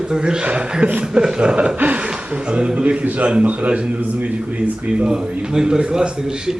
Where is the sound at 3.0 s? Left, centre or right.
Right.